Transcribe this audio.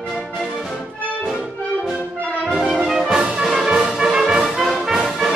(no speech)